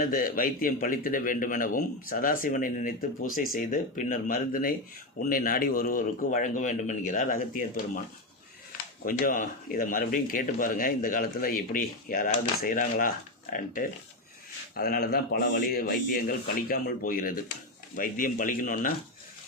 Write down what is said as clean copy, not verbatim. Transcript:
வைத்தியம் பலித்திட வேண்டுமெனவும் சதாசிவனை நினைத்து பூசை செய்து பின்னர் மருந்தினை உன்னை நாடி ஒருவருக்கு வழங்க வேண்டும் என்கிறார் அகத்தியர் பெருமான். கொஞ்சம் இதை மறுபடியும் கேட்டு பாருங்கள், இந்த காலத்தில் எப்படி யாராவது செய்கிறாங்களா அன்ட்டு. அதனால தான் பல வழி வைத்தியங்கள் பலிக்காமல் போகிறது. வைத்தியம் பலிக்கணுன்னா